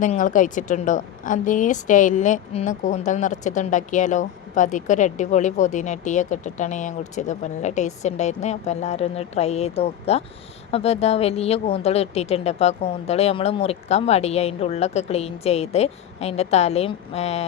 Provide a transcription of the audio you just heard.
നിങ്ങൾ കഴിച്ചിട്ടുണ്ടോ? അതേ സ്റ്റൈലിൽ ഇന്ന് കൂന്തൽ നിറച്ചത് ഉണ്ടാക്കിയാലോ? അപ്പോൾ അതിക്കൊരു അടിപൊളി പുതിന ടീയൊക്കെ ഇട്ടിട്ടാണ് ഞാൻ കുടിച്ചത്. അപ്പോൾ നല്ല ടേസ്റ്റ് ഉണ്ടായിരുന്നു. അപ്പോൾ എല്ലാവരും ഒന്ന് ട്രൈ ചെയ്ത് നോക്കുക. അപ്പോൾ ഇതാ വലിയ കൂന്തൽ കിട്ടിയിട്ടുണ്ട്. അപ്പോൾ ആ കൂന്തൽ നമ്മൾ മുറിക്കാൻ പാടില്ല, അതിന്റെ ഉള്ളൊക്കെ ക്ലീൻ ചെയ്ത് അതിന്റെ തലയും.